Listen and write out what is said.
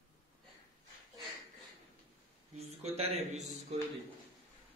Yuzni ko'taring, yuzingizni ko'raylik.